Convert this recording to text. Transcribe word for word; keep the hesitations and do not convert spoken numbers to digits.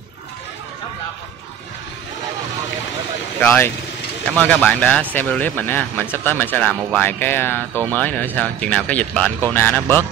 Rồi, cảm ơn các bạn đã xem video clip mình ha. Mình sắp tới mình sẽ làm một vài cái tour mới nữa sao chừng nào cái dịch bệnh corona nó bớt.